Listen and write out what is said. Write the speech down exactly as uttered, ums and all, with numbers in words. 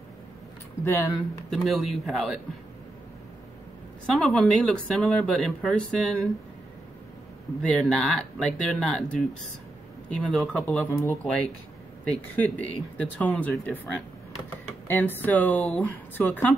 than the Milieu palette. Some of them may look similar, but in person, they're not. Like, they're not dupes, even though a couple of them look like they could be. The tones are different. And so to accompany